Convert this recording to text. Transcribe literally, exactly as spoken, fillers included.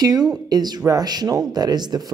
Two is rational, that is the